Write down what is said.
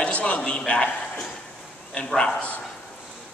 I just want to lean back and browse.